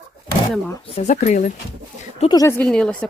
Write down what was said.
Нема. Все, закрили. Тут уже звільнилося.